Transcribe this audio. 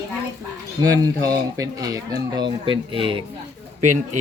เงินทองเป็นเอก เงินทองเป็นเอก เป็นเ